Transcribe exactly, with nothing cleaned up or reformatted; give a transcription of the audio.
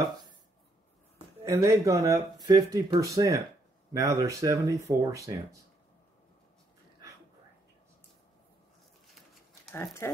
And they've gone up fifty percent. Now they're seventy-four cents. I tell